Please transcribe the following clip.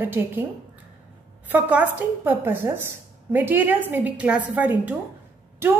Undertaking. For costing purposes, materials may be classified into two